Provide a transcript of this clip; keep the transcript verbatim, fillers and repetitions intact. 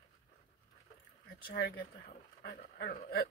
I try to get the help. I don't, I don't know.